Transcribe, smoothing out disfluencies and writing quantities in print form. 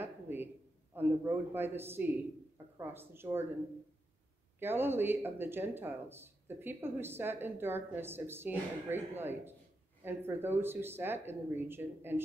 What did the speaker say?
Decapoly, on the road by the sea, across the Jordan. Galilee of the Gentiles, the people who sat in darkness have seen a great light, and for those who sat in the region and